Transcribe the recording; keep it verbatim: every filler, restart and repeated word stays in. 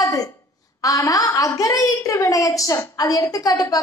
ஆனா அகர ஈற்று வினையெச்சம் அது எடுத்துக்காட்டு.